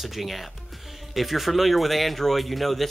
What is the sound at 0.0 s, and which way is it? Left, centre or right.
Speech, centre.